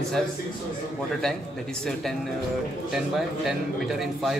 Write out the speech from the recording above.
Water tank that is 10 by 10 meter in 5.